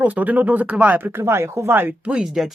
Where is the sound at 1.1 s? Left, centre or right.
Right.